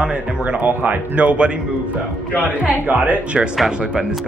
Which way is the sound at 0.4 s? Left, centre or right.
Right.